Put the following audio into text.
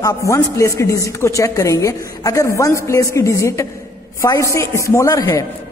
आप ones place की digit को चेक करेंगे, अगर वंस प्लेस की डिजिट 5 से स्मॉलर है।